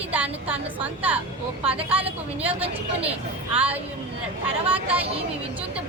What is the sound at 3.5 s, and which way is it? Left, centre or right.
Speech, centre.